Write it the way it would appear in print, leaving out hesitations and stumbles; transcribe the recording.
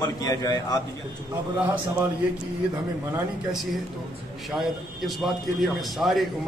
किया जाए। आप दीजिए। अब रहा सवाल ये कि ईद हमें मनानी कैसी है, तो शायद इस बात के लिए मैं सारे।